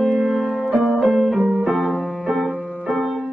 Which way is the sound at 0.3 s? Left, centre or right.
Centre.